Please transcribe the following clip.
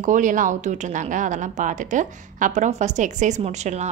கோழியெல்லாம் அவுத்து விட்டுருந்தாங்க. அதெல்லாம் பார்த்துட்டு அப்புறம் ஃபஸ்ட்டு எக்ஸசைஸ் முடிச்சிடலாம்.